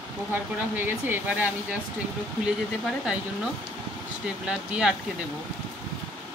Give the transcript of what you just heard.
Cover করা হয়ে গেছে। এবারে আমি জাস্ট এগুলো খুলে যেতে পারে তাই জন্য স্টেপলার দিয়ে আটকে দেব।